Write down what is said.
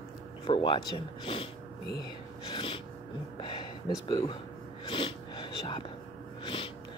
For watching me, Miss Boo, shop.